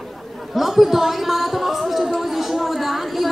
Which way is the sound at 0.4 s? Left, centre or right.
Centre.